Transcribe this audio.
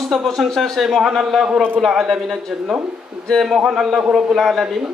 সমস্ত প্রশংসা সেই মহান আল্লাহ রবুল আলমিনের জন্য, যে মহান আল্লাহ রবুল আলমিন।